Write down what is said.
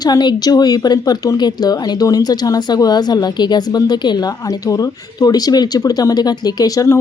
छान एकजीव होईपर्यंत परतून घेतलं आणि दोन्हींचा छान असा गोळा झाला की गॅस बंद केला आणि थोडीशी वेलची पूड त्यामध्ये घातली. केशर.